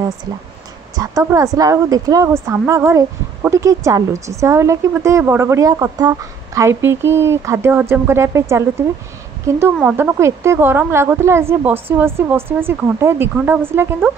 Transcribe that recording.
ଆସିଲା। ଛାତ ଉପରୁ ଆସିଲା ବେଳକୁ ଦେଖିଲା ବେଳକୁ ସାମ୍ନା ଘରେ କେଉଁଠି କିଏ ଚାଲୁଛି। ସେ ଭାବିଲା କି ବୋଧେ ବଡ଼ ବଡ଼ିଆ କଥା ଖାଇ ପିଇକି ଖାଦ୍ୟ ହଜମ କରିବା ପାଇଁ ଚାଲୁଥିବେ। କିନ୍ତୁ ମଦନକୁ ଏତେ ଗରମ ଲାଗୁଥିଲା, ସେ ବସି ବସି ବସି ବସି ଘଣ୍ଟାଏ 2 ଘଣ୍ଟା ବସିଲା, କିନ୍ତୁ।